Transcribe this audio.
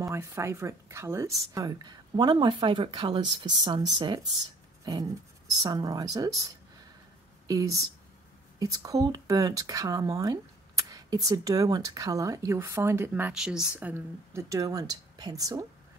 My favorite colors. So one of my favorite colors for sunsets and sunrises is, it's called Burnt Carmine. It's a Derwent color. You'll find it matches the Derwent pencil.